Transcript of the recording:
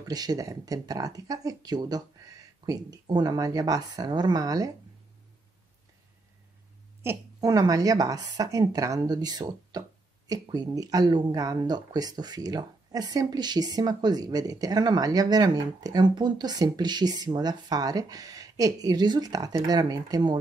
Precedente in pratica e chiudo. Quindi una maglia bassa normale e una maglia bassa entrando di sotto e quindi allungando questo filo. È semplicissima così, vedete, è una maglia veramente, è un punto semplicissimo da fare e il risultato è veramente molto.